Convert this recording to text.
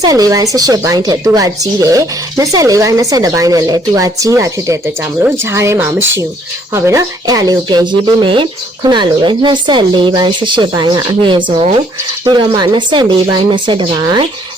24ပိုင်း18ပိုင်းထက်သူကကြီးတယ်24ပိုင်း22ပိုင်းနဲ့လည်းသူကကြီးတာဖြစ်တဲ့အတွက်ကြောင့်မလို့ကြားထဲမှာမရှိဘူးဟုတ်ပြီနော်အဲ့ဒါလေးကိုပြန်ရေးပေးမယ်ခုနလိုပဲ24ပိုင်း18ပိုင်းကအငယ်ဆုံးပြီးတော့မှ24ပိုင်း21ပိုင်း။